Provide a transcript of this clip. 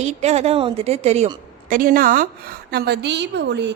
லைட்டாக தான் வந்துட்டு தெரியும்னா நம்ம தீப ஒளி.